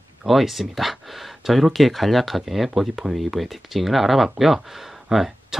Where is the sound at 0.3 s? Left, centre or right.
Centre.